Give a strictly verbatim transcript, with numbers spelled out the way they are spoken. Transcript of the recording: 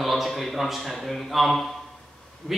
Chronologically, but I'm just kind of doing it. Um, we.